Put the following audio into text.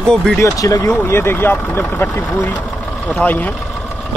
को वीडियो अच्छी लगी हो, ये देखिए आप लिफ्ट पट्टी पूरी उठाई है।